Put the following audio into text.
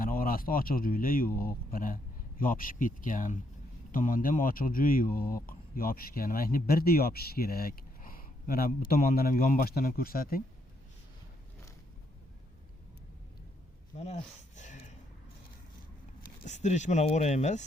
Mana orasida ochiq joylar yo'q, mana yopishib ketgan. Bu tomonda ham ochiq joy yo'q, yopishgan. Mana shuni birdek yopishish kerak. Mana bu tomondan ham, yonboshdan ham ko'rsating. Mana strich bilan o'raymiz.